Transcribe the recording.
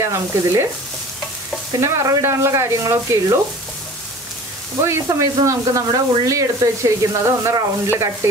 നമുക്കിതിൽ പിന്നെ വറവിടാനുള്ള കാര്യങ്ങളൊക്കെ ഉള്ളൂ. അപ്പോൾ ഈ സമയത്ത് നമുക്ക് നമ്മുടെ ഉള്ളി എടുത്ത് വെച്ചിരിക്കുന്നത് ഒന്ന് റൗണ്ടിൽ കട്ട്